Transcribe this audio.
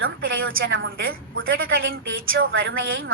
பிரயோஜனமுண்டு, உதடுகளின் பேச்சோ வறுமையை.